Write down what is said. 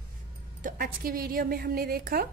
तो आज की वीडियो में हमने देखा।